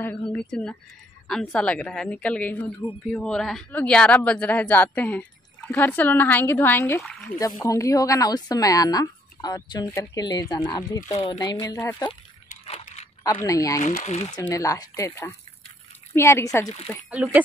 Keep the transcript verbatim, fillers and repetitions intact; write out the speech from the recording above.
घोंघी चुनना अंसा लग रहा है। निकल गई हूँ, धूप भी हो रहा है। लोग ग्यारह बज रहा है, जाते हैं घर। चलो नहाएंगे धोएंगे, जब घोंघी होगा ना उस समय आना और चुन करके ले जाना। अभी तो नहीं मिल रहा है तो अब नहीं आएंगे घोंघी चुनने, लास्ट था। मियारी साजू पे आलू के।